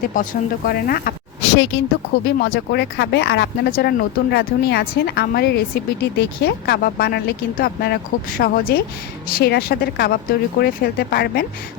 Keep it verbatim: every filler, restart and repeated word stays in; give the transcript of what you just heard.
পছন্দ করে না, সে কিন্তু খুবই মজা করে খাবে। আর আপনারা যারা নতুন রাঁধুনি আছেন, আমার এই রেসিপিটি দেখে কাবাব বানালে কিন্তু আপনারা খুব সহজেই সেরা স্বাদের কাবাব তৈরি করে ফেলতে পারবেন।